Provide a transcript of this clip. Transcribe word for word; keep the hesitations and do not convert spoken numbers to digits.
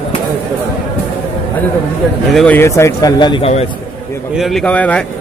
ये देखो ये साइड का अल्लाह लिखा हुआ है इसके, इधर लिखा हुआ है भाई।